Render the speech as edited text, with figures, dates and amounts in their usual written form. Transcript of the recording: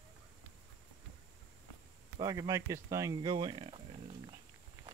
If I could make this thing go in.